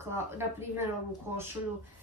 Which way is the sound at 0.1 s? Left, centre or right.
Centre.